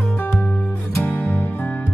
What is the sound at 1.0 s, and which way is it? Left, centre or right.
Music, left.